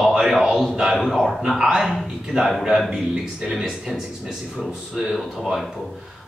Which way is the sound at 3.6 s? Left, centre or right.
Centre.